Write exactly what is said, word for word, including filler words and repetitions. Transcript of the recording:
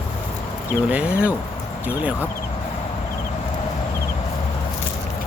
เจอแล้ว เจอแล้วครับ